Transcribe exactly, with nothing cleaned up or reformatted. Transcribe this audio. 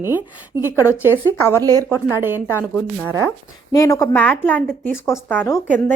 ఇంక ఇక్కడ వచ్చేసి కవర్లు ఏరుకుంటున్నాడు ఏంటా అనుకుంటున్నారా? నేను ఒక మ్యాట్ లాంటిది తీసుకొస్తాను కింద.